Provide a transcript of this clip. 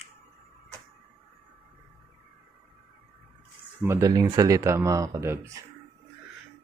Madaling salita mga kadabs.